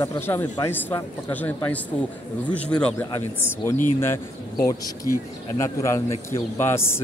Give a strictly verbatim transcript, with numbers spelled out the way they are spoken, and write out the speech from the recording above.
Zapraszamy Państwa, pokażemy Państwu już wyroby, a więc słoninę, boczki, naturalne kiełbasy.